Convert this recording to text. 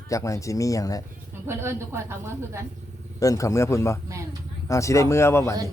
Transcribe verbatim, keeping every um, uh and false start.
จักมันสิมีหยังแหละ เพิ่นเอิ้นทุกคนเขาเมืองคือกัน เอิ้นเข้าเมือพุ่นบ่ แม่น อ้าวสิได้เมือบ่บัดนี้